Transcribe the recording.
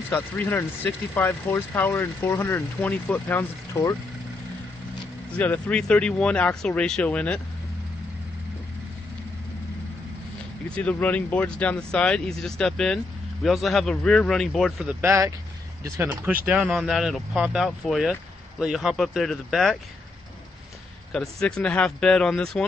It's got 365 horsepower and 420 foot-pounds of torque. It's got a 331 axle ratio in it. You can see the running boards down the side, easy to step in. We also have a rear running board for the back. You just kind of push down on that and it'll pop out for you. Let you hop up there to the back. Got a 6.5 bed on this one.